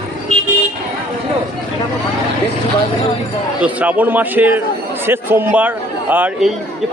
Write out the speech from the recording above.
তো শ্রাবণ মাসের শেষ সোমবার, আর এই যে।